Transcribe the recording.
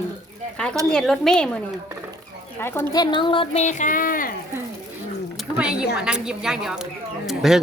ขายคอนเทนต์รถเมล์มื้อนี้ ขายคอนเทนต์น้องรถเมล์ค่ะ ทำไมยิ้มอ่ะนั่งยิ้มอย่างเดียว ไปเฮ็ด